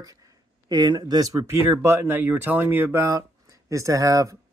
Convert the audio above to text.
In this repeater button that you were telling me about is to have